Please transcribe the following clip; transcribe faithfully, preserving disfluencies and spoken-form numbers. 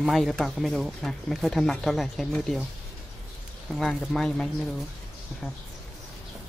ไหม้หรือเปล่าก็ไม่รู้นะไม่ค่อยถนัดเท่าไหร่ใช้มือเดียว ข้างล่างจะไหม้ไหมไม่รู้นะครับ